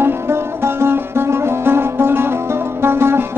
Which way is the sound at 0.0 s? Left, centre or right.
Right.